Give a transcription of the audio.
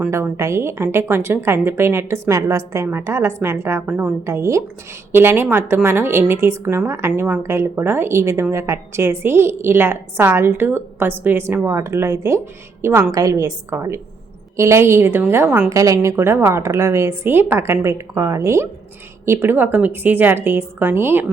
ఉంటాయి. అంటే కొంచెం కందిపోయినట్టు స్మెల్ వస్తాయి అన్నమాట. అలా స్మెల్ రాకుండా ఉంటాయి. ఇలానే మొత్తం మనం ఎన్ని తీసుకున్నామో అన్ని వంకాయలు కూడా ఈ విధంగా కట్ చేసి ఇలా సాల్ట్ పసుపు వేసిన వాటర్లో అయితే ఈ వంకాయలు వేసుకోవాలి. ఇలా ఈ విధంగా వంకాయలన్నీ కూడా వాటర్లో వేసి పక్కన పెట్టుకోవాలి. ఇప్పుడు ఒక మిక్సీ జార్ తీసుకొని.